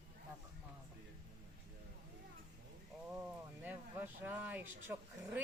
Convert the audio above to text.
Так мало. О, не вважай, що.